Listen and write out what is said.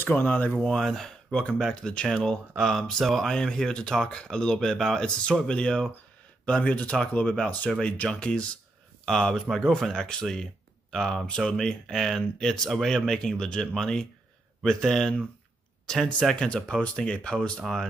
What's going on, everyone? Welcome back to the channel. So I am here to talk a little bit about, it's a short video, but I'm here to talk a little bit about SurveyJunkies, which my girlfriend actually showed me, and it's a way of making legit money within 10 seconds of posting a post on